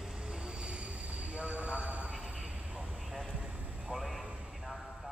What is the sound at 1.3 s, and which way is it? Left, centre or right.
Vehicle, right.